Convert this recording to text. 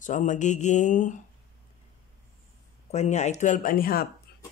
So, ang magiging kanya ay 12 and a half.